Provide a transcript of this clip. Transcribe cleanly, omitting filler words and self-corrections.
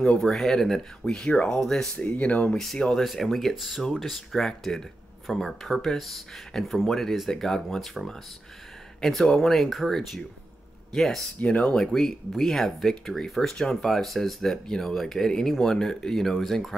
Overhead, and that we hear all this, and we see all this, and we get so distracted from our purpose and from what it is that God wants from us. And so I want to encourage you. Yes, like we have victory. 1 John 5 says that, like anyone, who's in Christ